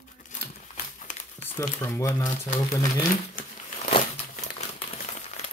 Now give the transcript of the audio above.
Stuff from Whatnot to open again.